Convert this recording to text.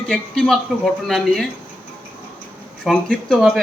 একটি মাত্র ঘটনা নিয়ে সংক্ষিপ্তভাবে।